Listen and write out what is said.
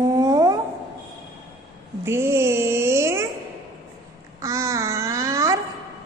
They are.